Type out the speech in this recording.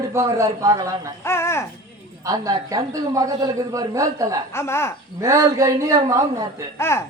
அடிப்பாங்கிறாரு பாக்கலான்னு. அந்த கிணத்துக்கு பக்கத்துல இருக்குது பாரு மேல் தலை. ஆமா. மேல் கைனி எங்க மாமனாத்து.